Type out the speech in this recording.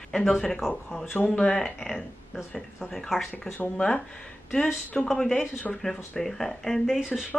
En dat vind ik ook gewoon zonde. En dat vind ik hartstikke zonde. Dus toen kwam ik deze soort knuffels tegen. En deze